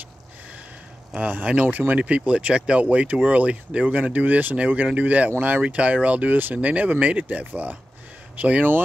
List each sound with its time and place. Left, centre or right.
1.5 s speech: right
2.0 s speech: right